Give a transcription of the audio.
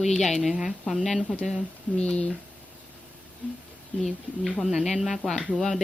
ใหญ่ๆหน่อยนะคะความแน่นเขาจะมีความหนาแน่นมากกว่า คือว่า